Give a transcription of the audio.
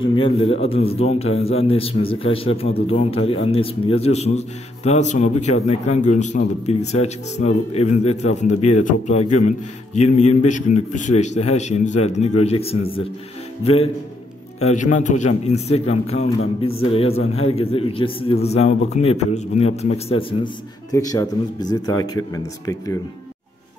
Yerlere adınızı, doğum tarihinizi, anne isminizi, karşı tarafın adı, doğum tarihi, anne ismini yazıyorsunuz. Daha sonra bu kağıdın ekran görüntüsünü alıp bilgisayar çıktısını alıp evinizin etrafında bir yere toprağa gömün. 20-25 günlük bir süreçte her şeyin düzeldiğini göreceksinizdir. Ve Ercüment Hocam Instagram kanalından bizlere yazan herkese ücretsiz yıldızname bakımı yapıyoruz. Bunu yaptırmak isterseniz tek şartımız bizi takip etmeniz. Bekliyorum.